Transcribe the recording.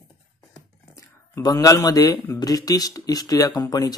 बंगालमध्ये British east India कंपनीच्या.